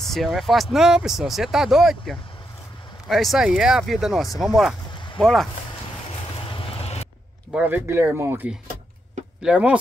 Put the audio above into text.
Céu, não é fácil não, pessoal. Você tá doido, cara. É isso aí, é a vida nossa. Vamos lá, bora lá. Bora ver com o Guilhermão aqui. Guilhermão,